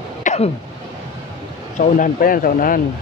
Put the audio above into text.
Sa unahan pa yan, sa unahan.